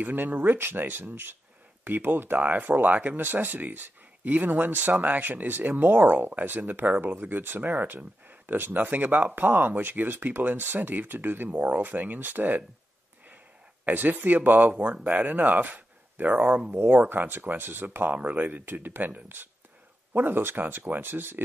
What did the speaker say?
Even in rich nations, people die for lack of necessities. Even when some action is immoral, as in the parable of the Good Samaritan, there's nothing about POM which gives people incentive to do the moral thing instead. As if the above weren't bad enough, there are more consequences of POM related to dependence. One of those consequences